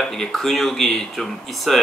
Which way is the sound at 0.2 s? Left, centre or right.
Centre.